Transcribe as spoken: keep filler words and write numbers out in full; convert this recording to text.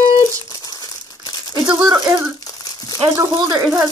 It's a little, it has, it has a holder. It has